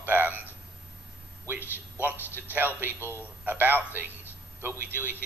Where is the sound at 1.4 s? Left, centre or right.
Right.